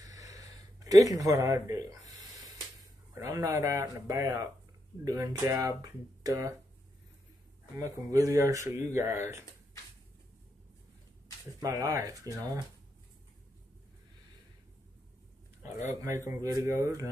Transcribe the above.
This is what I do. But I'm not out and about doing jobs and stuff. I'm making videos for you guys. It's my life, you know. I like making videos.